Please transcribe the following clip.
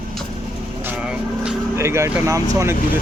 এই গাড়িটা নামছে অনেক দূরে।